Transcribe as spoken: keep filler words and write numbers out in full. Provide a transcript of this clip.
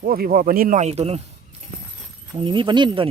โอ้พี่พ่อปลานิ่นหน่อยอีกตัวหนึง ตรงนี้มีปลานิ่นตัวนี้